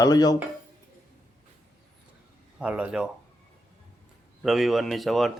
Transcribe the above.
હાલો જાઓ, હાલો જાઓ. રવિવારની સવાર.